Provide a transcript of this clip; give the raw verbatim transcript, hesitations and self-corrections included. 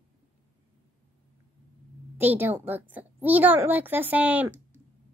They don't look, the, we don't look the same.